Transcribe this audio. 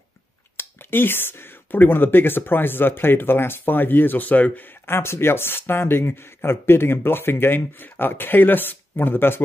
Ys, probably one of the biggest surprises I've played of the last 5 years or so. Absolutely outstanding kind of bidding and bluffing game. Caylus, one of the best